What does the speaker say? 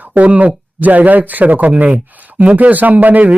অন্য জায়গায় সেরকম নেই। মুকেশ আম্বানির।